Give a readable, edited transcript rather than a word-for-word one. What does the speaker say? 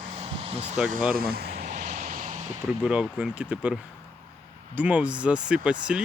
Ось так гарно поприбирав клинки. Тепер думав засипати.